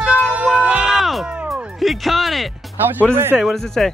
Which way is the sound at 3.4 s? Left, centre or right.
Centre.